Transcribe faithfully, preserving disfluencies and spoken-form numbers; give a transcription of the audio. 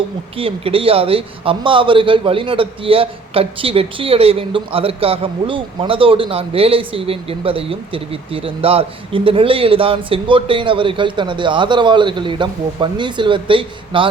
முக்கியம் கிடையாது. அம்மா அவர்கள் வழிநடத்திய கட்சி வெற்றியடைய வேண்டும். அதற்காக முழு மனதோடு நான் வேலை செய்வேன் என்பதையும் தெரிவித்திருந்தார். இந்த நிலையில்தான் செங்கோட்டையன் அவர்கள் தனது ஆதரவாளர்களிடம் ஓ பன்னீர்செல்வத்தை நான்.